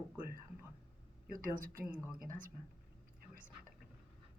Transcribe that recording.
곡을 한번, 이것도 연습 중인 거긴 하지만 해보겠습니다.